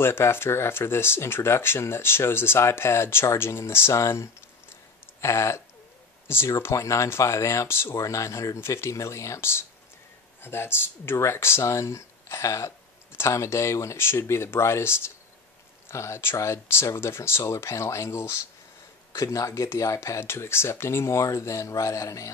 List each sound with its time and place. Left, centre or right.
0.0 s speech: left
6.2 s speech: left
6.6 s speech: left
8.0 s speech: left
19.1 s speech: left